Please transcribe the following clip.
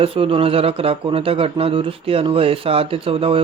SO 2011 कोणत्या घटना दुरुस्ती अन्वये 6 ते 14.